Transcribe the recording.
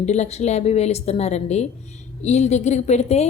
2,50,000 ఇస్తున్నారండి. వీళ్ళ దగ్గరికి పెడితే.